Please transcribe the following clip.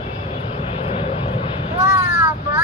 Wow.